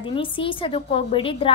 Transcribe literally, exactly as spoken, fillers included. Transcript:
ಇದ್ದೀನಿ. ಸೀಸೋದಕ್ಕೆ ಹೋಗಬೇಡಿ.